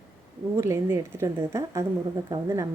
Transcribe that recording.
ஊர்லேருந்து எடுத்துகிட்டு வந்தது தான். அது முருங்கைக்காய் வந்து நம்ம.